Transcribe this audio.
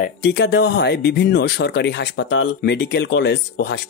টিকা দেওয়া হয় বিভিন্ন সরকারি হাসপাতাল, মেডিকেল কলেজ ও হাসপাতাল।